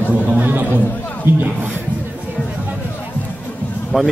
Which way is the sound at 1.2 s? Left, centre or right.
Right.